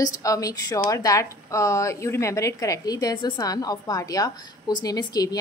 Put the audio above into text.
Just make sure that you remember it correctly. There's a son of Bhatia whose name is KVN.